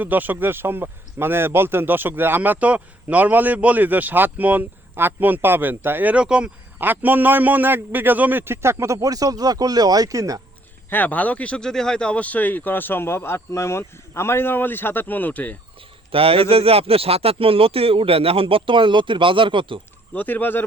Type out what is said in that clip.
দর্শকদের মানে বলতেন দর্শকদের, আমরা তো নর্মালি বলি যে 7 মণ 8 মণ পাবেন, তা এরকম 8 মণ 9 মণ এক বিঘা জমি ঠিকঠাক মতো পরিচর্যা করলে হয় কি না? হ্যাঁ, ভালো কৃষক যদি হয় তো অবশ্যই করা সম্ভব 8-9 মণ। আমারই নর্মালি 7-8 মণ উঠে। তা এই যে আপনি 7-8 মণ লতি উঠেন, এখন বর্তমানে লতির বাজার কত? লতির বাজার।